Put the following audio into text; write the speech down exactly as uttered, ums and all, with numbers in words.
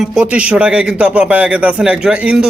পঁচিশশো টাকায় কিন্তু আপনারা পাওয়া গেছে এক জোড়া ইন্দো।